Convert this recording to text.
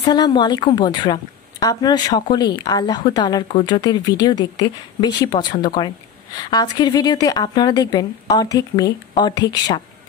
আসসালামু আলাইকুম বন্ধুরা, আপনারা সকলেই আল্লাহ তাআলার কুদরতের ভিডিও দেখতে বেশি পছন্দ করেন। আজকের ভিডিওতে আপনারা দেখবেন অর্ধেক মেয়ে অর্ধেক সাপ।